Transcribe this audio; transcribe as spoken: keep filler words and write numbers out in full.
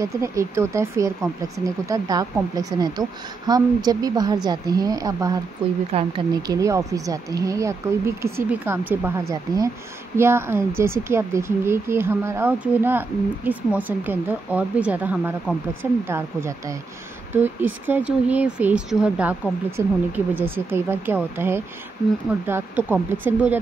कहते हैं ना, एक तो होता है फेयर कॉम्प्लेक्शन, एक होता है डार्क कॉम्प्लेक्शन है। तो हम जब भी बाहर जाते हैं या बाहर कोई भी काम करने के लिए ऑफिस जाते हैं या कोई भी किसी भी काम से बाहर जाते हैं, या जैसे कि आप देखेंगे कि हमारा जो है ना इस मौसम के अंदर और भी ज़्यादा हमारा कॉम्प्लेक्शन डार्क हो जाता है। तो इसका जो ये फेस जो है डार्क कॉम्प्लेक्शन होने की वजह से कई बार क्या होता है, डार्क तो कॉम्प्लेक्शन भी हो जाता है।